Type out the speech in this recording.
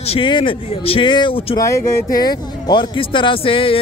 6 चुराए गए थे और किस तरह से।